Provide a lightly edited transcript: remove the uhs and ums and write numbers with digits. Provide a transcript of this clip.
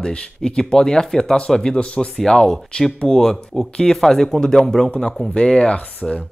E que podem afetar sua vida social, tipo o que fazer quando der um branco na conversa.